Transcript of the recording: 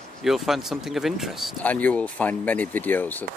You'll find something of interest, and you will find many videos of